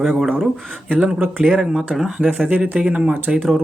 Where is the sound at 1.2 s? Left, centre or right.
Right.